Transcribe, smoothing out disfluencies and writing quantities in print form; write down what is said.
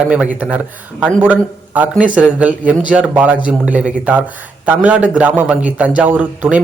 தலைமை வகித்தனர். அன்புடன் அக்னி சிறகுகள் எம்ஜிஆர் பாலாஜி முன்னிலை வகித்தார். தமிழ்நாடு கிராம வங்கி தஞ்சாவூர் துணை.